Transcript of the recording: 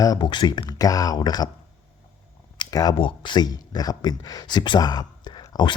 5บวก4เป็น9นะครับ9บวก4นะครับเป็น 13 เอา